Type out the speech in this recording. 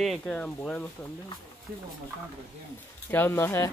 Sí, quedan buenos también. Sí, como están recién. Ya no sé.